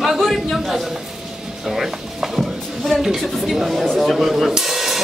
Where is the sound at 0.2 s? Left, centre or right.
Centre.